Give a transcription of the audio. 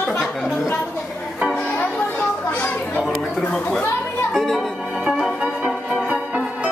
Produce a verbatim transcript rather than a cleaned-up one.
No, pero no me acuerdo.